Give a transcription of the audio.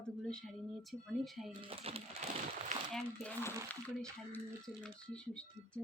কতগুলো শাড়ি নিয়েছি, অনেক শাড়ি নিয়েছি, এক ব্যাগ ভর্তি করে শাড়ি নিয়ে চলে আসি ষষ্ঠীর জন্য।